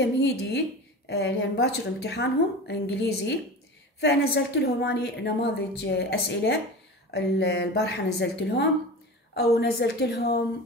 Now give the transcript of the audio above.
تمهيدي، لأن باكر امتحانهم إنجليزي، فنزلت لهم اني نماذج أسئلة. البارحة نزلت لهم أو نزلت لهم.